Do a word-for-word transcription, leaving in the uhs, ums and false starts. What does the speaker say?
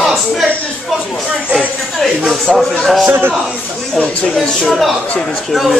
I'll smack this fucking drink right in your face. Give me a sausage ball and a chicken strip. Chicken strip.